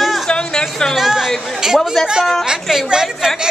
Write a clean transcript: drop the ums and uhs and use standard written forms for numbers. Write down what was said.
You sung that song, baby. What was that song? I can't wait.